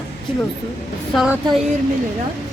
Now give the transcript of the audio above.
Kilosu. Salata 20 lira.